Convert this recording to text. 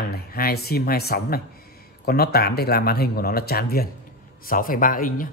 Này, hai sim hai sóng này. Con Note 8 thì là màn hình của nó là tràn viền 6,3 inch nhé.